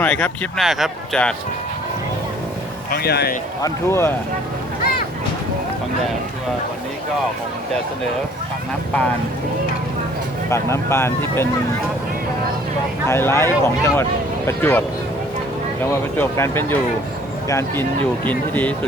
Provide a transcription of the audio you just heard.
ใหม่ครับคลิปหน้าครับจาก ทองใหญ่ออนทัวร์ ทองใหญ่ออนทัวร์วันนี้ก็คงจะเสนอปากน้ำปาน ปากน้ำปานที่เป็น ไฮไลท์ของจังหวัดประจวบ จังหวัดประจวบการเป็นอยู่การกินอยู่กินที่ดีที่สุด